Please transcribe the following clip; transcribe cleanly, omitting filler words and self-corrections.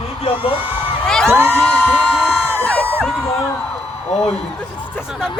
개인기 한번? 개인기, 개인기, 개인기 봐요. 이거 진짜 신났네.